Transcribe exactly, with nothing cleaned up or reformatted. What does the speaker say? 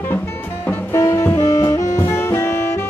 (no speech)